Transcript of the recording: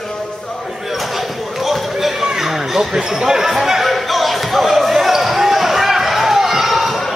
Go, Christian. Go.